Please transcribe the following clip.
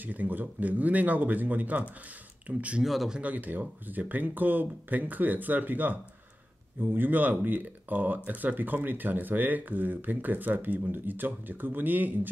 된 거죠. 근데 은행하고 맺은 거니까 좀 중요하다고 생각이 돼요. 그래서 이제 뱅크 XRP가 유명한 우리 XRP 커뮤니티 안에서의 그 뱅크 XRP 분들 있죠. 이제 그분이 이제.